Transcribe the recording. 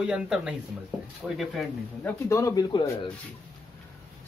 कोई अंतर नहीं समझते, कोई डिफरेंट नहीं समझते, जबकि दोनों बिल्कुल अलग अलग चीज।